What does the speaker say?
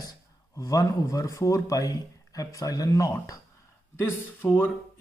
1 over 4 pi epsilon naught. This 4